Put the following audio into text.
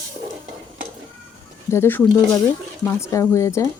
যাতে সুন্দরভাবে মাছটা হয়ে যায়।